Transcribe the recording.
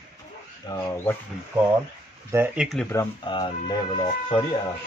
What we call the equilibrium level of, sorry,